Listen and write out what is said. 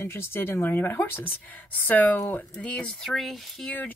Interested in learning about horses. So these three huge